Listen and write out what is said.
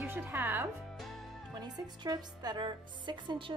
You should have 26 strips that are 6 inches.